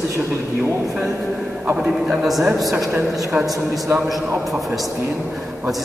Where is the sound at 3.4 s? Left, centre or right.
Right.